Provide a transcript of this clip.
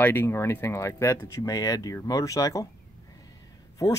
Lighting or anything like that that you may add to your motorcycle. Four